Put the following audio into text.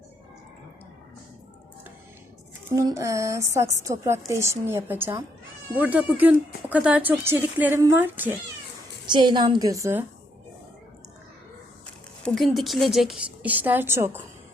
Bunun saksı toprak değişimini yapacağım. Burada bugün o kadar çok çeliklerim var ki. Ceylan gözü. Bugün dikilecek işler çok.